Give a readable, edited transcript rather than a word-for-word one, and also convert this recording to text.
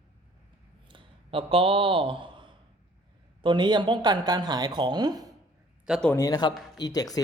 แล้วก็ ตัวนี้ยังป้องกันการหายของเจ้าตัวนี้นะครับ eject.